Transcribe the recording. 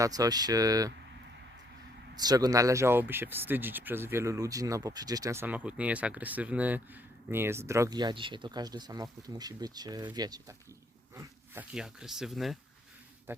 Coś, czego należałoby się wstydzić przez wielu ludzi, no bo przecież ten samochód nie jest agresywny, nie jest drogi, a dzisiaj to każdy samochód musi być, wiecie, taki agresywny.